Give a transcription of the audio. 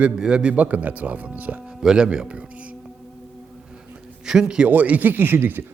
Ve bir bakın etrafınıza. Böyle mi yapıyoruz? Çünkü o iki kişilik.